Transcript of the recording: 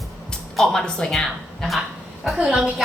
ออกมาดูสวยงามนะคะ ก็คือเรามี